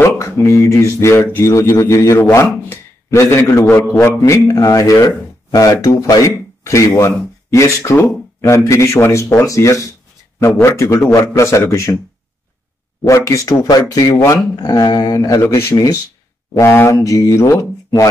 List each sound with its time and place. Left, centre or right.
0.0 s speech: left
1.5 s speech: left
3.2 s speech: left
6.2 s speech: left
13.0 s speech: left
15.7 s speech: left